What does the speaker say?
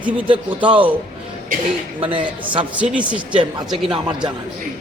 পৃথিবীতে কোথাও এই মানে সাবসিডি সিস্টেম আছে কিনা আমার জানা নেই।